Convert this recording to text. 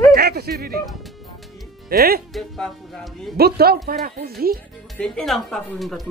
Quieto, Siriri. Hein? Tem parafuso ali. Botou um parafusinho. Tem lá um parafusinho pra tu.